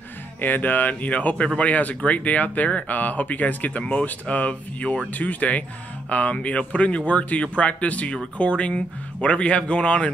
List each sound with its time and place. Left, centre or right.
0.4 s speech: left